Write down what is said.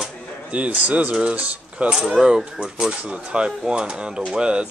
These scissors cut the rope, which works as a type 1 and a wedge.